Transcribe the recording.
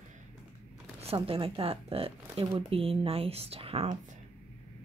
Something like that, that it would be nice to have.